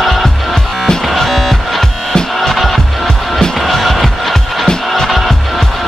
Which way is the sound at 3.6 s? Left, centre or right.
Centre.